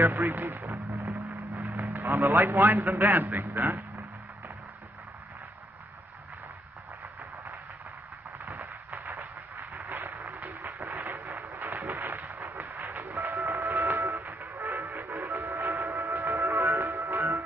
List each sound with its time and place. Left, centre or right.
0.0 s a man's voice: right
0.3 s a sound: right
1.7 s a man's voice: right
8.5 s a sound: right
12.6 s music: right
13.7 s music: right
15.9 s music: right
16.3 s music: right